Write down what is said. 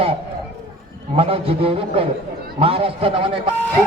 Manoj Deorukhkar, Maharashtra Navnirman.